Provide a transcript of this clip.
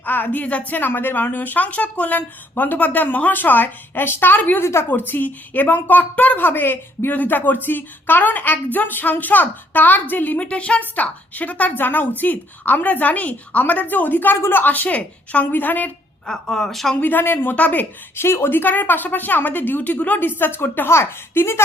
দিয়ে যাচ্ছেন আমাদের মাননীয় সাংসদ কল্যাণ বন্দ্যোপাধ্যায় মহাশয়, তার বিরোধিতা করছি এবং কট্টরভাবে বিরোধিতা করছি। কারণ একজন সাংসদ তার যে লিমিটেশনসটা সেটা তার জানা উচিত। আমরা জানি আমাদের যে অধিকারগুলো আসে সংবিধানের মোতাবেক, সেই অধিকারের পাশাপাশি আমাদের ডিউটিগুলো ডিসচার্জ করতে হয়। তিনি।